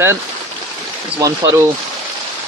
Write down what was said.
There's one puddle.